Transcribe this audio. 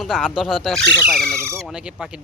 8-10 হাজার টাকা পিসও পাইবেন না কিন্তু অনেকে পাখি।